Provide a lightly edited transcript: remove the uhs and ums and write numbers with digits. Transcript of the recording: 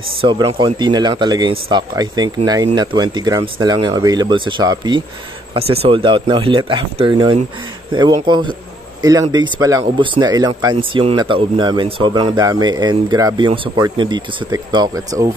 Sobrang konti na lang talaga yung stock. I think 9 na 20 grams na lang yung available sa Shopee. Kasi sold out na ulit after nun. Ewan ko, ilang days pa lang, ubos na ilang cans yung nataob namin. Sobrang dami and grabe yung support nyo dito sa TikTok. It's over.